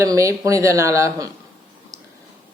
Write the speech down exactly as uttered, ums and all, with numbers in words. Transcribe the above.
புனித நாளாகும்.